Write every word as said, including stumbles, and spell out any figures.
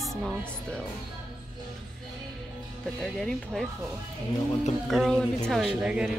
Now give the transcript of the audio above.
Small still. But they're getting playful. You don't want them eating Girl, let me tell you, they're getting